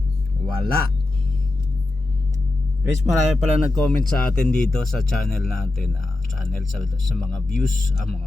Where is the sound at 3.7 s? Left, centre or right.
Centre.